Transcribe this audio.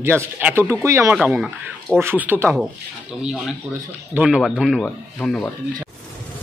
Just এতটুকুই আমার কামনা, ওর সুস্থতা হোক। তুমি অনেক করেছো। ধন্যবাদ, ধন্যবাদ, ধন্যবাদ।